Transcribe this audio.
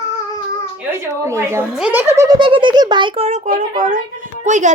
এই দেখি দেখি দেখি দেখি, বাই করো করো করো, কই গেল?